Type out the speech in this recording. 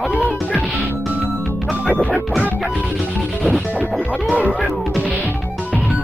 Hadouken!